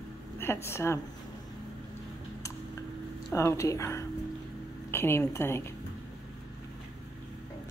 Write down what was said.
That's, oh dear, can't even think.